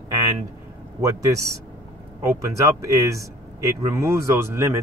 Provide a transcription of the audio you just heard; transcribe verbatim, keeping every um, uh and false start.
And what this opens up is it removes those limits.